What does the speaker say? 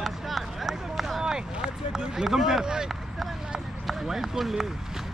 Leg umpire. White कोण ले?